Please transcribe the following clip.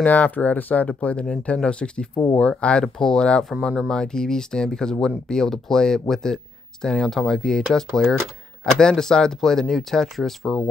After I decided to play the Nintendo 64, I had to pull it out from under my TV stand because I wouldn't be able to play it with it standing on top of my VHS player. I then decided to play the new Tetris for a